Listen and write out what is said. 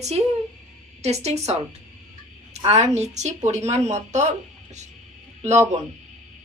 Testing salt, আর নিচ্ছি পরিমাণ মতো লবণ।